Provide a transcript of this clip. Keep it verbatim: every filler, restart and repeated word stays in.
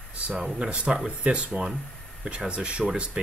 So we're gonna start with this one, which has the shortest base.